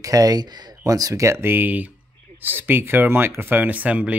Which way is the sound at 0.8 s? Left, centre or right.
Right.